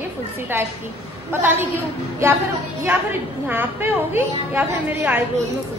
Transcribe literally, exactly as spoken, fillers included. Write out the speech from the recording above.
है फुंसी टाइप की, पता नहीं क्यों, या फिर या फिर यहाँ पे होगी या फिर मेरी आईब्रोज में।